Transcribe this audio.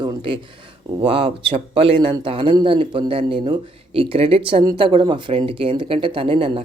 ఉంటే వావ్, చెప్పలేనంత ఆనందాన్ని పొందాను నేను. ఈ క్రెడిట్స్ అంతా కూడా మా ఫ్రెండ్కి, ఎందుకంటే తనే నన్ను.